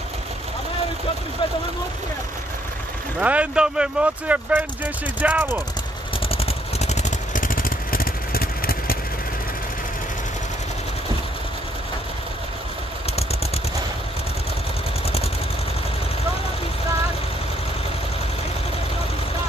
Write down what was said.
Kamery, Piotruś, będą emocje! Będą emocje, będzie się działo! Co robi start? Robi start.